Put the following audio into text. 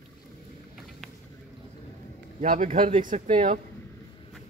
यहाँ पे घर देख सकते हैं आप।